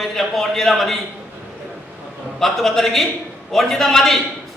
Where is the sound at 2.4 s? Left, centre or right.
Centre.